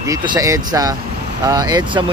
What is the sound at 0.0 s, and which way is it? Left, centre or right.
Speech, centre.